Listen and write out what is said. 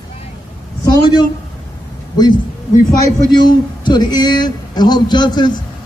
Sonya, we fight for you to the end and hope justice.